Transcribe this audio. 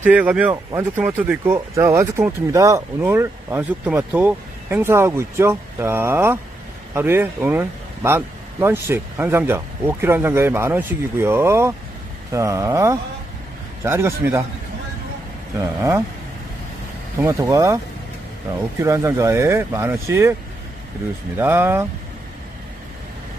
뒤에 가면 완숙토마토도 있고, 자, 완숙토마토입니다. 오늘 완숙토마토 행사하고 있죠. 자, 하루에 오늘 10,000원씩 한 상자, 5kg 한 상자에 10,000원씩이고요. 자, 잘 익었습니다. 자, 토마토가 5kg 한 상자에 10,000원씩 드리고 있습니다.